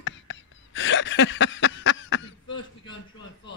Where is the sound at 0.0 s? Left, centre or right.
Left.